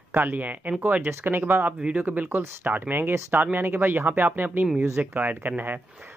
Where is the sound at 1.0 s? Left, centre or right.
Right.